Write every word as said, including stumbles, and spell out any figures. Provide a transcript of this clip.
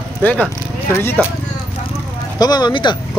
Venga, Estrellita. Toma, mamita.